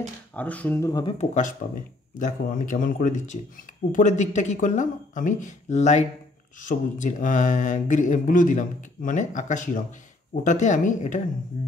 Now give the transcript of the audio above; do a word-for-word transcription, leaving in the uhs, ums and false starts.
আরও সুন্দরভাবে প্রকাশ পাবে। দেখো আমি কেমন করে দিচ্ছি। উপরের দিকটা কি করলাম, আমি লাইট সবুজ ব্লু দিলাম, মানে আকাশি রঙ। ওটাতে আমি এটা।